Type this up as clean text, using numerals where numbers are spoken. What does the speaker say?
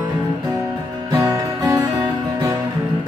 (no speech)